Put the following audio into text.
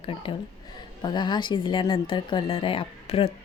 ठेवलं. बघा, हा शिजल्यानंतर कलर आहे. अप्रतिम.